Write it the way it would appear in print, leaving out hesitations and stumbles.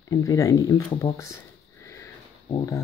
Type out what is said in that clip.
Entweder in die Infobox oder